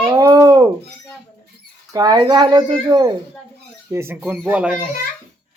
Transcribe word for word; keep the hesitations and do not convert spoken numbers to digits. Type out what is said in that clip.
हो, काय झालं तुझं? ते कोण बोलाय नाही.